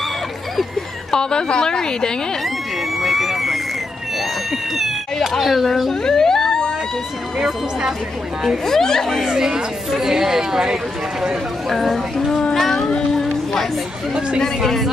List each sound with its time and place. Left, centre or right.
1.1 s a woman's voice: centre
3.0 s a sound: centre
5.3 s speech: centre
6.0 s a sound: centre
7.3 s speech: centre
8.6 s speech: centre
9.3 s speech: centre
11.7 s speech: centre
12.5 s music: centre
14.6 s speech: centre